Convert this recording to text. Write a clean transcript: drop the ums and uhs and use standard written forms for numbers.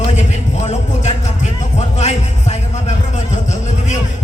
ว่าจะเป็นพอหลวงปู่จันทร์กับเทพนครไกลใส่กันมาแบบระเบิดเถิดเทิงเลยทีเดียว